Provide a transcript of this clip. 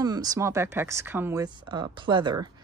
Small backpacks come with pleather.